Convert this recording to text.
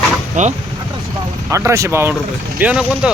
हां, 1852 रुपये. बियाणं कोणतं?